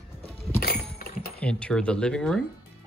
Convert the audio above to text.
Enter the living room.